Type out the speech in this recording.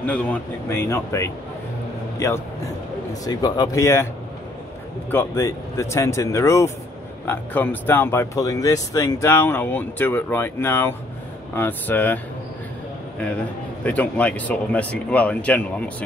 Another one, it may not be. Yeah, so you've got up here, you've got the tent in the roof. That comes down by pulling this thing down. I won't do it right now, as they don't like you sort of messing. Well, in general, I'm not saying.